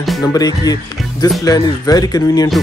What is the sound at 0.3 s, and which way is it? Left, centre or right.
Speech, centre.